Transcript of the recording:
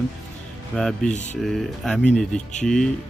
Və biz əmin idik ki,